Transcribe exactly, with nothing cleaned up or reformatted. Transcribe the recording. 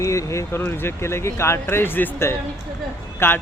हे करून रिजेक्ट केलं की कार्ट्रेज दिसतंय. कार्ट.